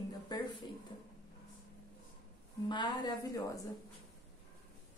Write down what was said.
Perfeita. Maravilhosa.